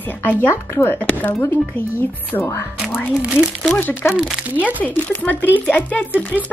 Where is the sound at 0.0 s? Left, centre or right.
Left.